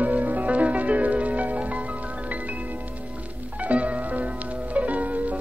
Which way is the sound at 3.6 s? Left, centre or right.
Right.